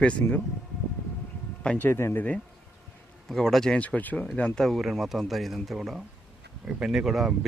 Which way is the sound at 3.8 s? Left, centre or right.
Centre.